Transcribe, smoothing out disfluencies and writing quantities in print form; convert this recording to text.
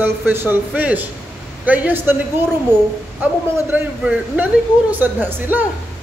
Selfish, selfish. Kay yes, naniguro mo, amo mga driver, naniguro sad na sila.